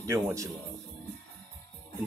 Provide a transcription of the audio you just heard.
Doing what you love.